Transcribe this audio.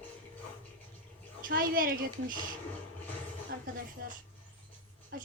Çay verecekmiş arkadaşlar.